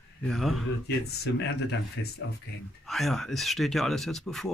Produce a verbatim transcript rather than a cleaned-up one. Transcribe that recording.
Ja. Wird jetzt zum Erntedankfest aufgehängt. Ah ja, es steht ja alles jetzt bevor.